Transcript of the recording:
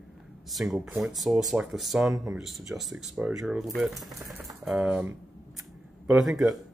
single point source like the sun. Let me just adjust the exposure a little bit. But I think that